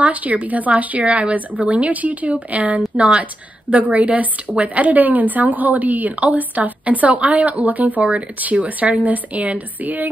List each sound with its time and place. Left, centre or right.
0.0 s speech: right
3.0 s a woman's voice: right
3.7 s speech: right